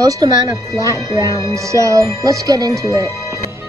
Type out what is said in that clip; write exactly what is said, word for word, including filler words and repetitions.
Most amount of flat ground, so let's get into it.